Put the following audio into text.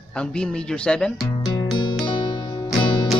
Ang B major 7.